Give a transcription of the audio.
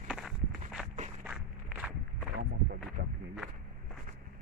Vamos a de tapinha aí, ó.